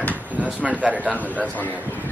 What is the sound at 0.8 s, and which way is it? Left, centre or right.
Speech, right.